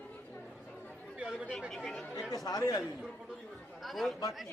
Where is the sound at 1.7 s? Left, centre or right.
Centre.